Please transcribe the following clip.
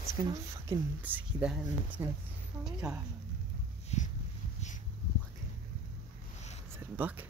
It's gonna fucking see that and it's gonna take off. Look. Is that a buck?